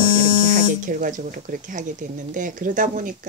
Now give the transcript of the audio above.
이렇게 하게 결과적으로 그렇게 하게 됐는데, 그러다 보니까.